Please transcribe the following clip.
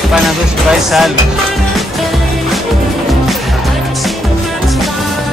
Πάει να δώσει βάση σε άλλους.